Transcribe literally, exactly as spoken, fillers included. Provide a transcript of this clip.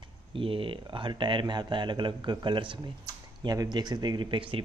ये हर टायर में आता है अलग अलग कलर्स में। यहाँ पे देख सकते हैं ग्रिपेक्स थ्री।